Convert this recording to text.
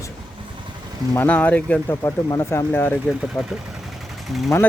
మన ఆరోగ్యంతో పాటు, మన ఫ్యామిలీ ఆరోగ్యంతో పాటు మన.